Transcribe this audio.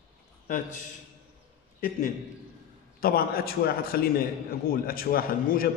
H2. طبعا H1 خليني أقول H1 موجب.